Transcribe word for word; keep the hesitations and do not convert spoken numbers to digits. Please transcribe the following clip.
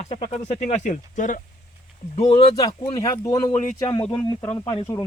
अशा प्रकारचं सेटिंग असेल तर डोळं झाकून ह्या दोन वळीच्या मधून मित्रांनो पाणी सोडून.